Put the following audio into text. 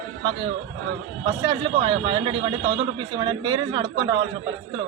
మాకు బస్ ఛార్జీలకు 500 ఇవ్వండి, 1000 రూపీస్ ఇవ్వండి అని పేరెంట్స్ని అడుక్కొని రావాల్సిన పరిస్థితులు.